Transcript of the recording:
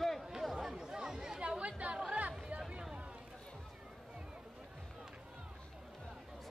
La vuelta rápida, amigo.